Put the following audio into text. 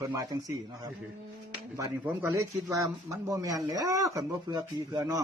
พิ่นว่าจังซี่เนาะครับ บัดนี้ผมก็เลยคิดว่ามันบ่แม่นแล้วคันบ่เพื่อพี่เพื่อน้อง